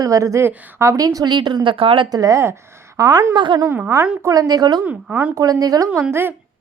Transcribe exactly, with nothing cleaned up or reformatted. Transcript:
வருது அப்படின்னு சொல்லிட்டு இருந்த காலத்தில் ஆண்மகனும் ஆண் குழந்தைகளும் ஆண் குழந்தைகளும் வந்து.